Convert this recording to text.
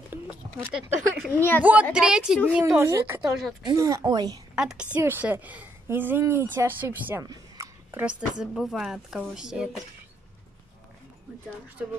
Вот это. Нет, вот третий дневник. Тоже от Ксюши. Ой, от Ксюши. Извините, ошибся. Просто забываю, от кого все это. Да, чтобы.